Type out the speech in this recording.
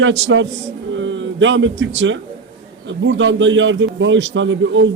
İhtiyaçlar devam ettikçe buradan da yardım bağış talebi.